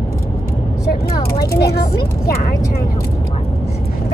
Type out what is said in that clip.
Sure, no, like this. Can you help me? Yeah, I try and help you.